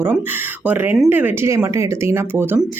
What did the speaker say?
போகிறோம். ஒரு 2 வெற்றிலை மட்டும் எடுத்திங்கன்னா போதும்.